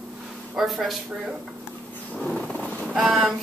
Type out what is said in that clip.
Or fresh fruit.